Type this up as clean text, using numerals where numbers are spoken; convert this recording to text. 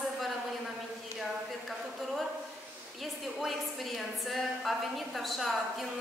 Va rămâne în amintirea, cred că a tuturor. Este o experiență, a venit așa din